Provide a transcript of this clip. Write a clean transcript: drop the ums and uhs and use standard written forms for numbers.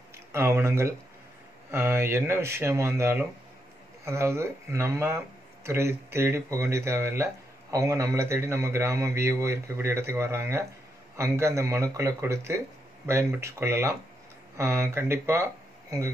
ஆவணங்கள், என்ன விஷயமா இருந்தாலும், அதாவது நம்ம துறை தேடி போக வேண்டிய தேவையில்லை. அவங்க நம்மளை தேடி நம்ம கிராம விஏஓ இருக்கக்கூடிய இடத்துக்கு வர்றாங்க. அங்கே அந்த மனுக்களை கொடுத்து பயன்பெற்று கொள்ளலாம். கண்டிப்பாக உங்கள்.